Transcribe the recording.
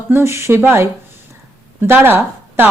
সেবায় দ্বারা তা।